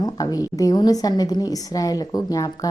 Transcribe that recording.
అవి దేవుని సన్నిధిని ఇశ్రాయేలుకు.